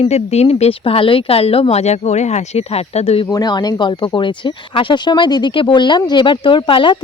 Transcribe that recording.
দিন বেশ ভালোই কাটলো, মজা করে হাসি ঠাট্টা দুই বোনে অনেক গল্প করেছি। আসার সময় দিদিকে বললাম যে এবার তোর পালা।